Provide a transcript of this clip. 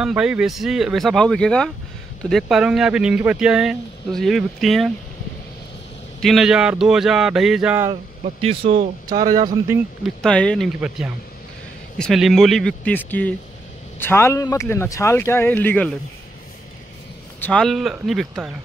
भाई वैसा भाव बिकेगा। तो देख पा रहे होंगे आप, ये नीम की पत्तियाँ हैं, तो ये भी बिकती हैं 3000, 2000, 2500, 3200, 4000 समथिंग बिकता है नीम की पत्तियाँ। इसमें लिम्बोली बिकती है। इसकी छाल मत लेना, छाल क्या है, इलीगल है, छाल नहीं बिकता है।